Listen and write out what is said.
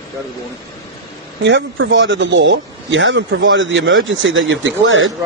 Go to the warning. You haven't provided the law. You haven't provided the emergency that you've declared.